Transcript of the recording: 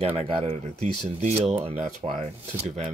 Again, I got it at a decent deal, and that's why I took advantage.